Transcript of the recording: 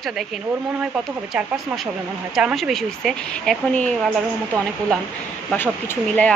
দেখেন ওর মনে হয় কত হবে, 4-5 মাস হবে মনে হয়, 4 মাসে বেশি হয়েছে। এখনই আল্লাহর রহমতে অনেক উলান বা সব কিছু মিলায়।